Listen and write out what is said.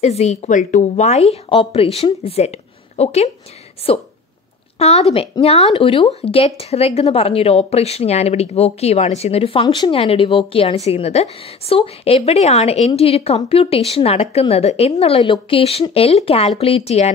Is equal to Y operation Z. Okay, so ആദ്യമേ ഞാൻ ഒരു ഗെറ്റ് റെഗ് എന്ന് പറഞ്ഞൊരു ഓപ്പറേഷൻ ഞാനിവിടെ ഇവോക്ക് ചെയ്യുകയാണ് ചെയ്യുന്നത്, ഒരു ഫംഗ്ഷൻ ഞാനിവിടെ ഇവോക്ക് ചെയ്യുകയാണ് ചെയ്യുന്നത്. സോ എവിടെയാണ് എന്റെ ഒരു കമ്പ്യൂട്ടേഷൻ നടക്കുന്നത് എന്നുള്ള location L calculate ചെയ്യാൻ.